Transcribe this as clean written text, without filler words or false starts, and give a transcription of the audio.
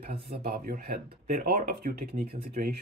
Passes above your head. There are a few techniques and situations.